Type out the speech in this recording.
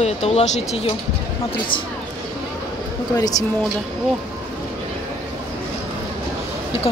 Это уложить ее. Смотрите. Вы говорите, мода. О! Мне